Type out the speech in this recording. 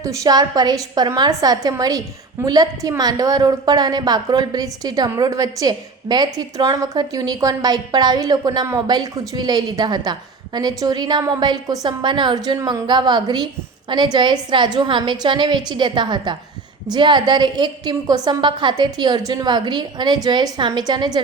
તુષાર પરેશ પરમાર સાથે મળી મુલતથી માંડવા રોડ પર અને બાકરોલ બ્રિજથી ધમરોડ વચ્ચે 2થી 3 વખત યુનિકોર્ન બાઇક પર આવી લોકોના મોબાઈલ ખૂંચવી લઈ લીધા હતા અને ચોરીના મોબાઈલ કોસંબાના અર્જુન મંગા વાઘરી અને જયેશ રાજુ હામેચાને વેચી દેતા હતા. જે આધારે એક ટીમ કોસંબા ખાતેથી અર્જુન વાઘરી અને જયેશ હામેચાને.